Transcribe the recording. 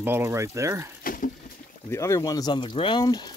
Bottle right there. The other one is on the ground.